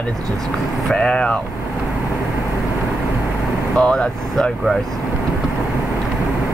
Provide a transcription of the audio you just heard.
Is just foul. Oh, that's so gross.